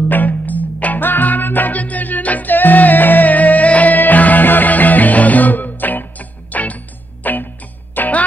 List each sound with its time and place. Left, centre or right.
0.1 s music: left